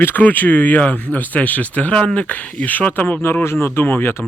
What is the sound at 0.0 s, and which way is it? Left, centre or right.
Speech, left.